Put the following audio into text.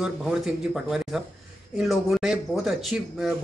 और भंवर सिंह जी पटवारी साहब, इन लोगों ने बहुत अच्छी।